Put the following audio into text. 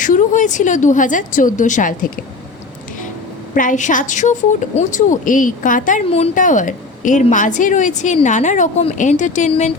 শুরু হয়েছিল 2014 সাল থেকে। প্রায় 700 ফুট উঁচু এই কাতার মুন টাওয়ার এর মাঝে রয়েছে নানা রকম এন্টারটেনমেন্ট।